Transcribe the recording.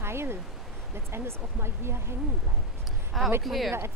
Teil letztendlich auch mal hier hängen bleibt. Damit man wieder